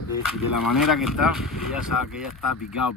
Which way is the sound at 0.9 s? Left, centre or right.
Centre.